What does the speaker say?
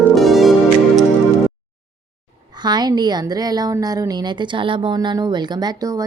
Hi అండి, అందరూ ఎలా ఉన్నారు? నేనైతే చాలా బాగున్నాను. Welcome back to our